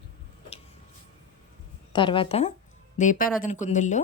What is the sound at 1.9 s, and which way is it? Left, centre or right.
A woman's voice, centre.